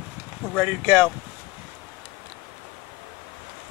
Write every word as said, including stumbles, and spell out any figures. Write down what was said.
We're ready to go.